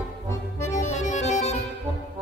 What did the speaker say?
(no speech)